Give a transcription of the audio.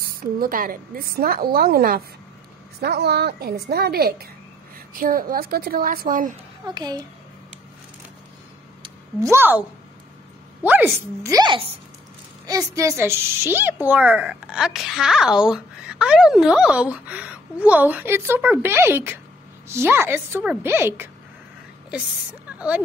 Look at it. It's not long enough. It's not long and it's not big. Okay, let's go to the last one. Okay. Whoa! What is this? Is this a sheep or a cow? I don't know. Whoa, it's super big. Yeah, it's super big. Let